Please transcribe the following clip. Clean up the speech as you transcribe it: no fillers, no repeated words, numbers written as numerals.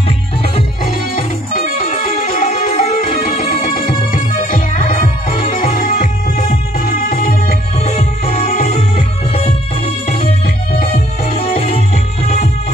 (no speech)